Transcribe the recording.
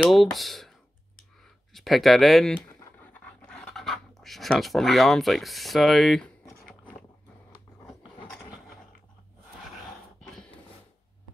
Just peg that in. Just transform the arms like so.